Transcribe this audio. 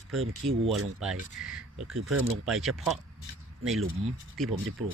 เพิ่มขี้วัวลงไป ก็คือเพิ่มลงไปเฉพาะ ในหลุมที่ผมจะปลูก